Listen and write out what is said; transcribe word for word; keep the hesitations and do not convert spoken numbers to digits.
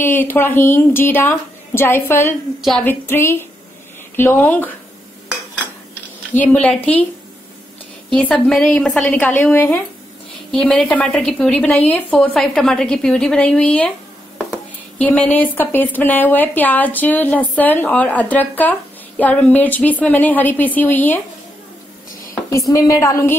थोड़ा हींग, जीरा, जायफल, जावित्री, लौंग, ये मुलैठी, ये सब मैंने ये मसाले निकाले हुए हैं। ये मैंने टमाटर की प्यूरी बनाई हुई है, फोर फाइव टमाटर की प्यूरी बनाई हुई है। ये मैंने इसका पेस्ट बनाया हुआ है प्याज, लहसुन और अदरक का, और मिर्च भी इसमें मैंने हरी पीसी हुई है। इसमें मैं डालूंगी।